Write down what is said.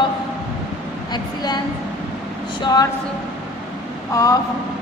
Excellence, source of.